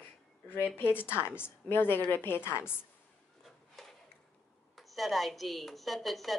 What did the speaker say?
Repeat times, music repeat times. Set ID. Set that set.